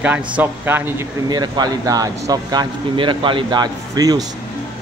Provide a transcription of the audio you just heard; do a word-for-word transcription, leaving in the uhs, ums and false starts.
Carne, só carne de primeira qualidade, só carne de primeira qualidade, frios.